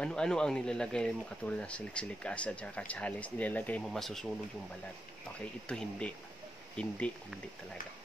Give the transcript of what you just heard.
Ano-ano ang nilalagay mo katulad ng salicylic acid at saka chalice, nilalagay mo masusunog yung balat. Okay, ito hindi. Hindi, hindi talaga.